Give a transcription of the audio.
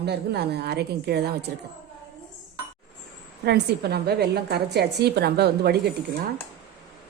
டம்ளருக்கு நான் அரைக்கும் கீழே தான் வச்சுருக்கேன். ஃப்ரெண்ட்ஸ், இப்போ நம்ம வெல்லம் கரைச்சாச்சு. இப்போ நம்ம வந்து வடிகட்டிக்கலாம்.